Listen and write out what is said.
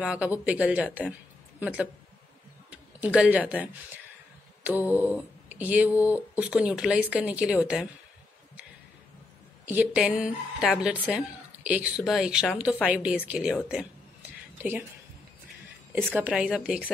का वो पिघल जाता है, मतलब गल जाता है। तो ये वो उसको न्यूट्रलाइज करने के लिए होता है। ये 10 टैबलेट्स हैं, एक सुबह एक शाम, तो 5 डेज़ के लिए होते हैं, ठीक है। इसका प्राइस आप देख सकते।